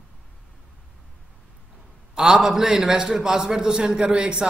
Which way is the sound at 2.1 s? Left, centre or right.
Centre.